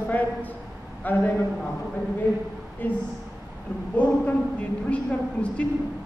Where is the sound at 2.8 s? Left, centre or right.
Left.